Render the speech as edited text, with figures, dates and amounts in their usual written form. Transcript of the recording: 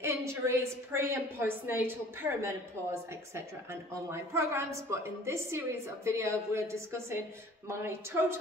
Injuries, pre and postnatal, perimenopause, etc., and online programs. But in this series of videos, we're discussing my total